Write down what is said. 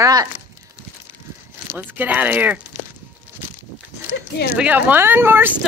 All right, let's get out of here. We got one more stop.